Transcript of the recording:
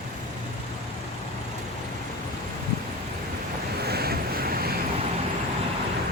(no speech)